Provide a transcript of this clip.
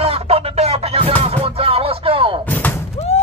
Putting it down for you guys one time. Let's go.